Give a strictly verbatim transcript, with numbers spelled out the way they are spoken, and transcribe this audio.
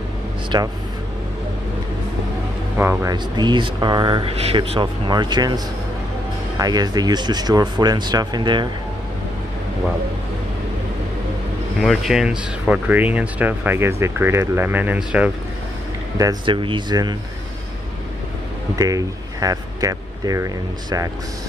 Stuff. Wow guys, these are ships of merchants. I guess they used to store food and stuff in there. Wow. Merchants for trading and stuff. I guess they traded lemon and stuff. That's the reason they have kept their insects.